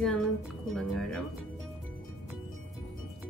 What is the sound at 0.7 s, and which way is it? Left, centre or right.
Speech, centre.